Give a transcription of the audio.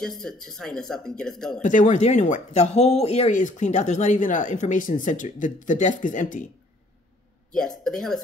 Just to sign us up and get us going. But they weren't there anymore. The whole area is cleaned out. There's not even an information center. The desk is empty. Yes, but they have a